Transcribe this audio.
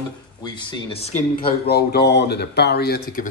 We've seen a skim coat rolled on and a barrier to give a